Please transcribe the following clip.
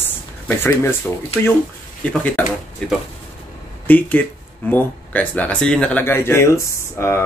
May free meals to. Ito yung ipakita mo. Ito. Ticket mo, kaisla. Kasi yung nakalagay dyan, meals,